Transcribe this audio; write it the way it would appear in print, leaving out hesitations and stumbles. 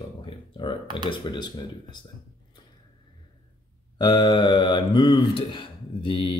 Level here. All right, I guess we're just going to do this then. I moved the